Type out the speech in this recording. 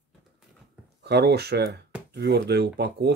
Хорошая твердая упаковка.